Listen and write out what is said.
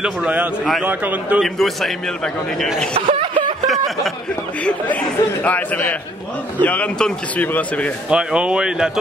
Là, faut que je regarde. Il doit encore une toune. Il me doit 5000, fait qu'on est correct. Ouais, c'est vrai. Il y aura une toune qui suivra, c'est vrai. Ouais, la toune.